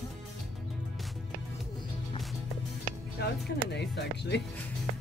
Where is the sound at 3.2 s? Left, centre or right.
Left.